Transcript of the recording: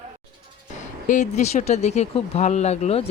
এই দৃশ্যটা দেখে খুব ভালো লাগলো।